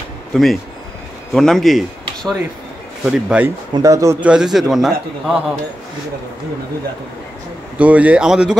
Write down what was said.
তুমি, তোমার নাম কি? শরীফ। শরীফ ভাই, ফোনটা তো চয়েস হয়েছে তোমার না? হ্যাঁ। তো ওই যে আমাদের দোকান।